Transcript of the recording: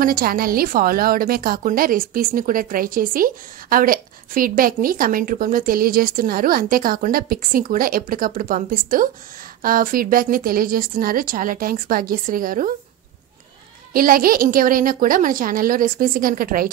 మన ఛానల్ని ఫాలో అవడమే కాకుండా రెసిపీస్ని కూడా ట్రై చేసి ఆవిడ ఫీడ్బ్యాక్ని కమెంట్ రూపంలో తెలియజేస్తున్నారు. అంతేకాకుండా పిక్స్ని కూడా ఎప్పటికప్పుడు పంపిస్తూ ఫీడ్బ్యాక్ని తెలియజేస్తున్నారు. చాలా thanks Bhagyashree గారు. ఇలాగే ఇంకెవరైనా కూడా మన ఛానల్లో రెసిపీస్ కనుక ట్రై